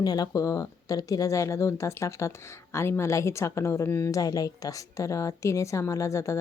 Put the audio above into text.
पुण्याला, तर तिला जायला 2 तास लागतात आणि मलाही चाकणवरून जायला 1 तास. तर तिनेच आम्हाला जाता.